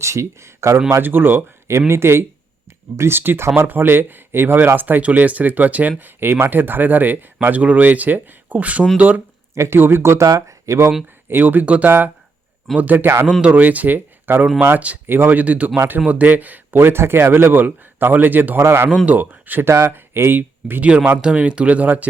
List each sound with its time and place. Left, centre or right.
0.0 s speech: right
1.0 s speech: right
9.6 s speech: right
10.2 s speech: right
11.3 s speech: right
13.4 s speech: right
18.6 s speech: right
19.0 s speech: right
20.8 s speech: right